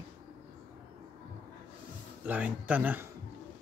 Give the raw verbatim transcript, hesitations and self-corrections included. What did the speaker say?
La ventana.